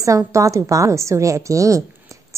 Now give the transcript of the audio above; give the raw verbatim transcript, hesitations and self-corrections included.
ဆုံးသွားသူပါလို့ဆိုတဲ့အပြင်။